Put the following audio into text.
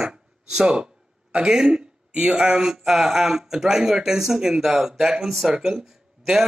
So again, I'm drawing your attention in that one circle. There.